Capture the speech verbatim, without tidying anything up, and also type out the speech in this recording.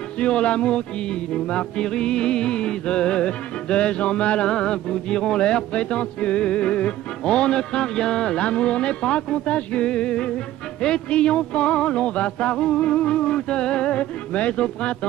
Sur l'amour qui nous martyrise, des gens malins vous diront l'air prétentieux. On ne craint rien, l'amour n'est pas contagieux. Et triomphant, l'on va sa route, mais au printemps.